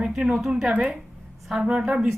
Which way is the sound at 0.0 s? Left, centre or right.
Centre.